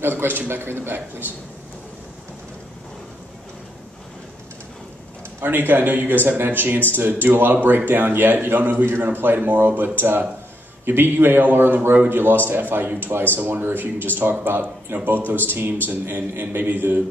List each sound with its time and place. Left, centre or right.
0.0 s speech: right
5.4 s speech: right